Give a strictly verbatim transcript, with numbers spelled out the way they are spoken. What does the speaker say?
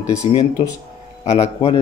Acontecimientos a la cual.